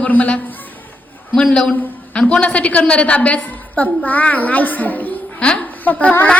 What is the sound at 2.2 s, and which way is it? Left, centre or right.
A woman's voice, centre.